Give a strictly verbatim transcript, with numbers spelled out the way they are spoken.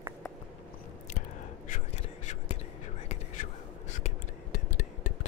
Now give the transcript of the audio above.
Shwiggity, shwiggity, shwiggity, shwoo, skippity, dippity, dippity.